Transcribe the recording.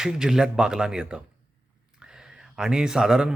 नाशिक जिल्ह्यात बागलाण येतं आणि साधारण.